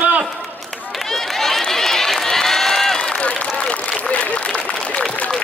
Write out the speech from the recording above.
ます。